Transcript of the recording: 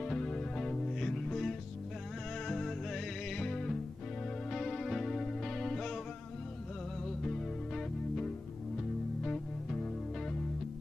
In this ballet of our love.